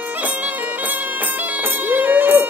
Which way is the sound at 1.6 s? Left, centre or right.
Right.